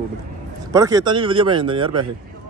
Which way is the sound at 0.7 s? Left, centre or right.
Centre.